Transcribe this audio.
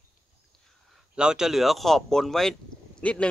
เราจะเหลือขอบบนไว้นิดนึง